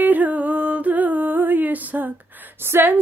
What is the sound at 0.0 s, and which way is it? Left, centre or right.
Music, right.